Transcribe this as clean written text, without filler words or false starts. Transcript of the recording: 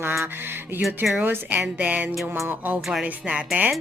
uterus and then yung mga ovaries natin.